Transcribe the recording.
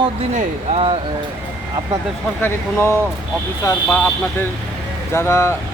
দিনে আপনাদের সরকারি কোনো অফিসার বা আপনাদের যারা